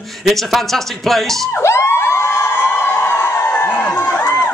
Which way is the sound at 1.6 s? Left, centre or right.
Left.